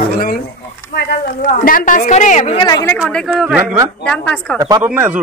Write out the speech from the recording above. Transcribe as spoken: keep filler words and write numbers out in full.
দাম পাঁচশ দেই, আপোনালোকে লাগিলে কণ্টেক্ট কৰিব পাৰে। কিমান, কিমান? দাম পাঁচশ। এপাতত নে এযোৰ?